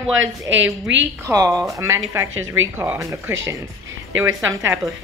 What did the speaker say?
Was a recall, a manufacturer's recall on the cushions. There was some type of